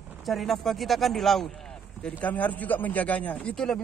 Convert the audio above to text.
Cari nafkah kita kan di laut. Jadi kami harus juga menjaganya. Itu lebih.